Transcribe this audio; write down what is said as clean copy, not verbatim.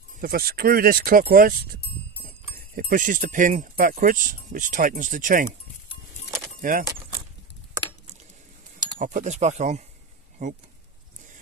If I screw this clockwise, it pushes the pin backwards, which tightens the chain. Yeah. I'll put this back on. Oh.